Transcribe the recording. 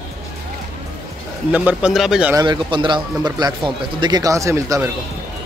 Number 15 पे जाना है मेरे को, 15 नंबर प्लेटफॉर्म पे। तो देखिए कहाँ से मिलता है मेरे को।